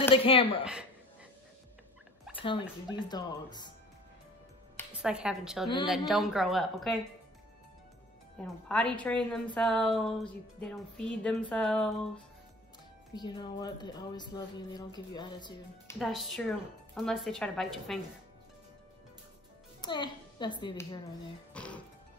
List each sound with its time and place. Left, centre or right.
0.1 s a woman's voice: centre
2.3 s a sound: centre
2.9 s speech: centre
4.9 s speech: centre
8.4 s speech: centre
13.1 s speech: centre
16.0 s speech: centre
19.8 s a child's voice: centre
21.5 s music: centre